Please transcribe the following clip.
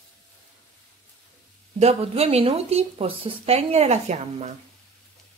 Dopo 2 minuti posso spegnere la fiamma.